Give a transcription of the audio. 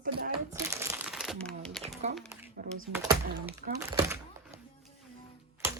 Попадається. Малочка, розмір М.